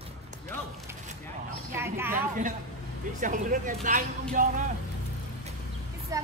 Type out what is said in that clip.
Vô. Dài cao. Đi xong rồi nó cái tay nó không vô đó.